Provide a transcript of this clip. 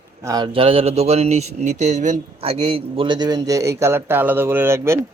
আর যারা যারা দোকানে নিতে আসবেন আগেই বলে দেবেন যে এই কালারটা আলাদা করে রাখবেন।